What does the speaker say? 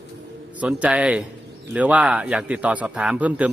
สนใจหรือว่าอยากติดต่อสอบถามเพิ่มเติม